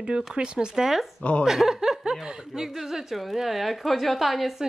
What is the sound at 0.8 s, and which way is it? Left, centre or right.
A woman's voice, centre.